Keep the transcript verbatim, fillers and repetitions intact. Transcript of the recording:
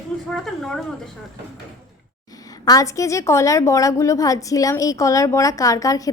সোডাটা নরম হতে সাহায্য করে। আজকে যে কলার বড়াগুলো ভাজছিলাম, এই কলার বড়া কার কার খেতে।